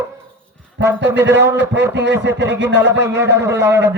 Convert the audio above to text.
19 రౌండ్లు పూర్తి చేసి తిరిగి 47 అడుగులు లాగడం.